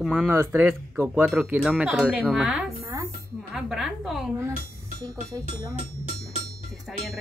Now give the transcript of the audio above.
Como unos 3 o 4 kilómetros. No, hombre, más. Más, Brandon. Unos 5 o 6 kilómetros. Sí, está bien.